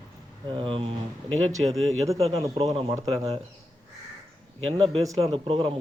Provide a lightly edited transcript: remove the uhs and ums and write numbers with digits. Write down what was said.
நிகழ்ச்சி அது, எதுக்காக அந்த ப்ரோக்ராம் நடத்துகிறாங்க, என்ன பேஸில் அந்த ப்ரோக்ராம்.